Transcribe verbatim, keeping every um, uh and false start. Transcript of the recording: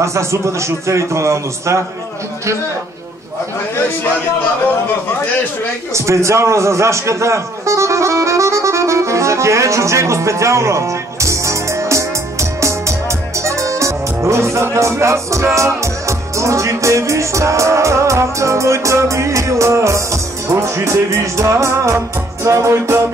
Аз сега супата ще оцели тоналността. Специално за Зашката и за Киречо Чеко специално. Русата бляска, очите виждам на моята мила, очите виждам на моята.